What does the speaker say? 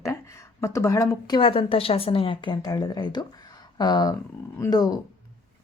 ಮತ್ತು ಬಹಳ ಮುಖ್ಯವಾದಂಥ ಶಾಸನ ಯಾಕೆ ಅಂತ ಹೇಳಿದ್ರೆ, ಇದು ಒಂದು.